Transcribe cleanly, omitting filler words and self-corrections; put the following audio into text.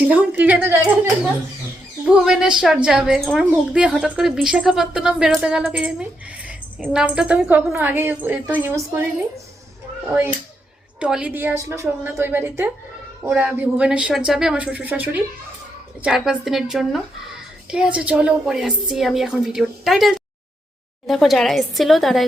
কি যেন জায়গাটার নাম, ভুবনেশ্বর যাবে। আমার মুখ দিয়ে হঠাৎ করে বিশাখাপত্তনম বেরোতে গেল কি জানি, নামটা তো আমি কখনো আগে তো ইউজ করিনি। ওই টলি দিয়ে আসলো সোমনাথ ওই বাড়িতে, ওরা ভুবনেশ্বর যাবে আমার শ্বশুর শাশুড়ি 4-5 দিনের জন্য। ঠিক আছে চলো পরে আসছি, আমি এখন ভিডিও টাইটেল দেখো যারা এসেছিলো তারা।